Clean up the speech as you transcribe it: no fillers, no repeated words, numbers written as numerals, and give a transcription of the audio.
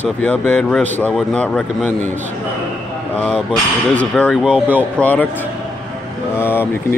So if you have bad wrists, I would not recommend these. But it is a very well-built product. You can